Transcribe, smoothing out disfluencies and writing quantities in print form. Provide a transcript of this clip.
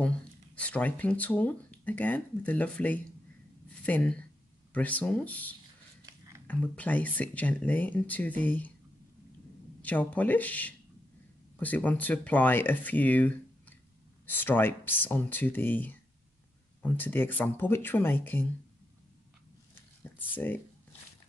Striping tool again with the lovely thin bristles, and we place it gently into the gel polish because we want to apply a few stripes onto the example which we're making. Let's see.